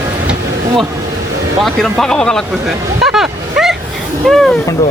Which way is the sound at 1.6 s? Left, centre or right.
Centre.